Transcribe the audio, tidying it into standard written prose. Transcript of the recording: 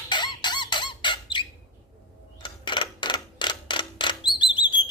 (no speech)